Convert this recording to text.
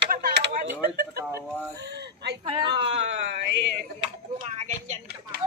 Patawad. Lord, patawad. Ay, ay, gumaganyan ka pa.